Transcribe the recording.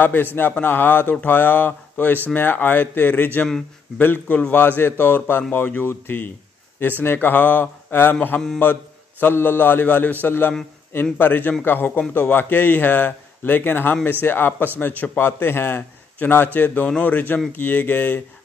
जब इसने अपना हाथ उठाया तो इसमें आयत रिज्म बिल्कुल वाज़े तौर पर मौजूद थी। इसने कहा, ए मोहम्मद सल्लल्लाहु अलैहि वसल्लम, इन पर रिज्म का हुक्म तो वाकई है, लेकिन हम इसे आपस में छुपाते हैं। चुनाचे दोनों रिज्म किए गए।